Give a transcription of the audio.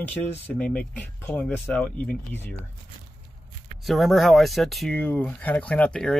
Inches, it may make pulling this out even easier. So remember how I said to kind of clean out the area